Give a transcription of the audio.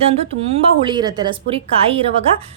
ಇದೊಂದು ತುಂಬ ಹುಳಿ ಇರುತ್ತೆ ರಸ್ಪುರಿ ಕಾಯಿ ಇರುವಾಗ.